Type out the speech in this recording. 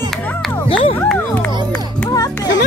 Go. What happened?